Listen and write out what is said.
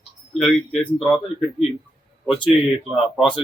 చేసిన తర్వాత ఇక్కడికి వచ్చి ఇట్లా ప్రాసెస్.